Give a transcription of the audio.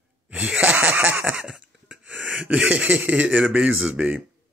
It amazes me.